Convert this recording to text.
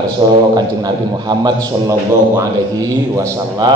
Kanjeng Nabi Muhammad sallallahu alaihi wasallam.